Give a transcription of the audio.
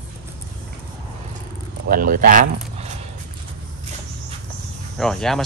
Hoành 18. Rồi giá.